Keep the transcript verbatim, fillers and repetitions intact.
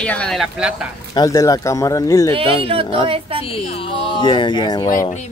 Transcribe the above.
Ella la de la plata. Al de la cámara ni le dan nada. Los dos están Sí. Bien, bien, wow.